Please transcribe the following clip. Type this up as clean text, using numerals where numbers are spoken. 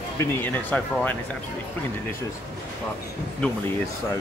Been eating it so far and it's absolutely freaking delicious, but normally is, so.